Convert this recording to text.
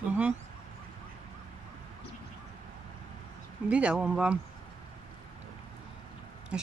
Videón van. És